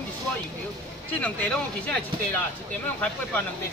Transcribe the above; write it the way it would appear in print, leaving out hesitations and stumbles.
是刷油油，这两块拢有去，啥会一块啦？一块欲开800，两块。